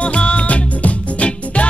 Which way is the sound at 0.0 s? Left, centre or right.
Left.